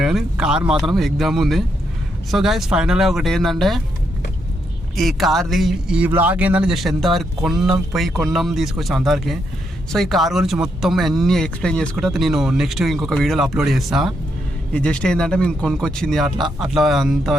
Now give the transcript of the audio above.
కానీ కార్ మాత్రం ఎగ్జామ్ ఉంది. సో గైస్, ఫైనల్గా ఒకటి ఏంటంటే ఈ కార్ది ఈ వ్లాగ్ ఏంటంటే జస్ట్ ఎంతవరకు కొన్నాం, పోయి కొన్నాం, తీసుకొచ్చాం అంతవరకు. సో ఈ కార్ గురించి మొత్తం అన్నీ ఎక్స్ప్లెయిన్ చేసుకుంటే నేను నెక్స్ట్ ఇంకొక వీడియోలో అప్లోడ్ చేస్తాను. ఇది జస్ట్ ఏంటంటే మేము కొనుక్కొచ్చింది అట్లా అట్లా అంత.